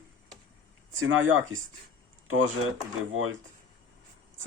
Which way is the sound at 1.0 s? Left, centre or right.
Right.